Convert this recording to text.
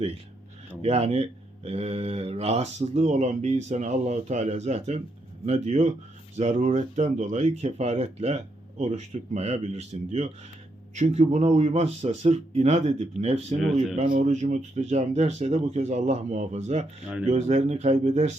Değil. Tamam. Yani rahatsızlığı olan bir insana Allahu Teala zaten ne diyor? Zaruretten dolayı kefaretle oruç tutmayabilirsin diyor. Çünkü buna uymazsa, sırf inat edip nefsine uyup ben orucumu tutacağım derse de bu kez Allah muhafaza gözlerini kaybederse.